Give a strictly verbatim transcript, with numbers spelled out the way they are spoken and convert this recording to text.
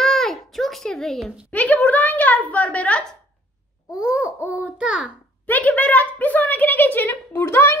Ay, çok severim. Peki burada hangi harf var Berat? O orta. Peki Berat, bir sonrakine geçelim. Burada hangi